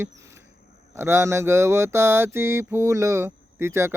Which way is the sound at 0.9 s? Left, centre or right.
Right.